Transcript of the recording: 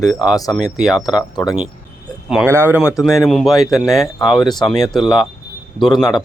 ആ സമയത്ത് യാത്ര തുടങ്ങി. മംഗലാപുരം എത്തുന്നതിന് മുമ്പായി തന്നെ ആ ഒരു സമയത്തുള്ള ദുർനടപ്പ്.